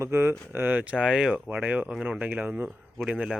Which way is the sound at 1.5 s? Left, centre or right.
Right.